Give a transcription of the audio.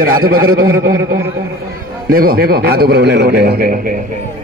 हाथ ऊपर करो तो देखो, हाथ ऊपर होने लग गया।